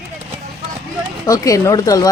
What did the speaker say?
Okay, ನೋಡಿದ್ರಲ್ವಾ?